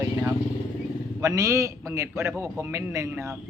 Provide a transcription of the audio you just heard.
นะครับ วันนี้บังเง็ดก็ได้พบกับคอมเมนต์หนึ่งนะครับ